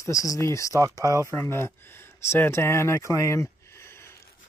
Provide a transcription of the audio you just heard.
This is the stockpile from the Santa Ana claim.